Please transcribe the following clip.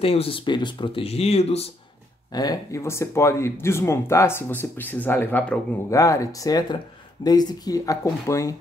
Tem os espelhos protegidos, né? E você pode desmontar se você precisar levar para algum lugar, etc., desde que acompanhe.